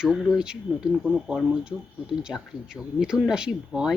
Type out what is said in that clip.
যোগ রয়েছে, নতুন কোনো কর্মযোগ, নতুন চাকরির যোগ। মিথুন রাশি ভয়।